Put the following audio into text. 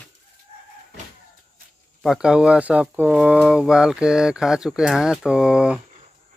पका हुआ सबको उबाल के खा चुके हैं। तो।